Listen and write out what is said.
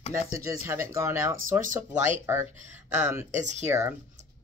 Messages haven't gone out. Source of light is here.